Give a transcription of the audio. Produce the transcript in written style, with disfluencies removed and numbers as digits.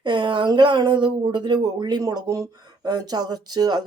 അങ്കിളാണ് ഇത് കൂടുതൽ ഉള്ളി മുളകും ചതച്ച്.